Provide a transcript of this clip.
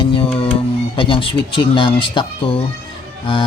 Yung kanyang switching ng stock to